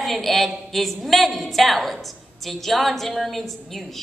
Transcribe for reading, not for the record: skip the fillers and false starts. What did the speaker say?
Him add his many talents to John Zimmerman's new